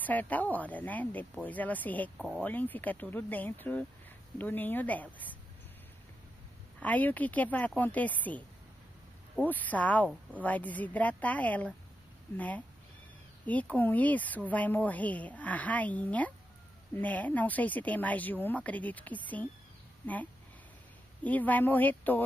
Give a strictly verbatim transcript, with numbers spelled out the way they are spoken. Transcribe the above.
Certa hora, né? Depois elas se recolhem, fica tudo dentro do ninho delas. Aí o que que vai acontecer? O sal vai desidratar ela, né? E com isso vai morrer a rainha, né? Não sei se tem mais de uma, acredito que sim, né? E vai morrer todo.